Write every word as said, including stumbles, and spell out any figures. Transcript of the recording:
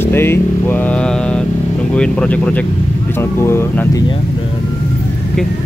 Stay buat nungguin project-project di channelku nantinya. Dan oke.